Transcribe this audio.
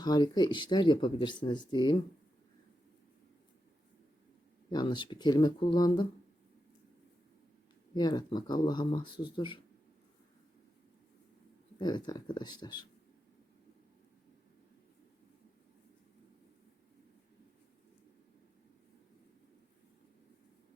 Harika işler yapabilirsiniz diyeyim. Yanlış bir kelime kullandım. Yaratmak Allah'a mahsustur. Evet arkadaşlar.